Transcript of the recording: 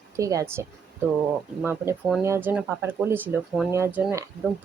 ঠিক আছে। তো মানে ফোন নেওয়ার জন্য পাপার কোলে ছিল, ফোন নেওয়ার জন্য একদম।